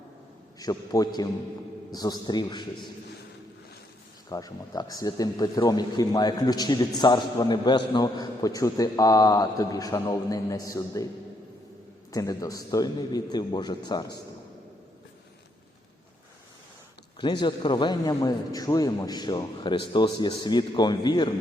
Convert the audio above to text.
Щоб потім, зустрівшись, скажімо так, святим Петром, який має ключі від Царства Небесного, почути: а тобі, шановний, не сюди. Ти недостойний війти в Боже Царство. В книзі Откровення ми чуємо, що Христос є свідком вірним.